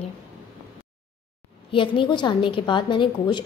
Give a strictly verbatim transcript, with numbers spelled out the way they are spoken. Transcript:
यखनी को छानने के बाद मैंने गोश्त।